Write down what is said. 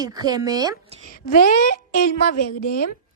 Kremi və elma verdim.